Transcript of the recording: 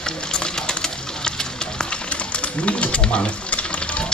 หอมมากเลย